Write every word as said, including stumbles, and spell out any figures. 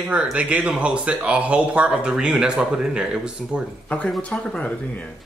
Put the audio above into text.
Her, they gave them a whole set, a whole part of the reunion. That's why I put it in there. It was important. Okay, we'll talk about it then.